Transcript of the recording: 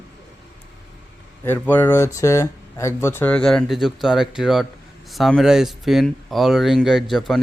এরপরে রয়েছে 1 বছরের গ্যারান্টিযুক্ত আরেকটি rod, Samira spin all ring guide.